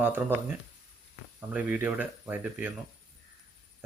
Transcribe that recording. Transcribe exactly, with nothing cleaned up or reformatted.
മാത്രം പറഞ്ഞ് നമ്മൾ ഈ വീഡിയോ ഇവിടെ വൈൻഡപ്പ് ചെയ്യുന്നു.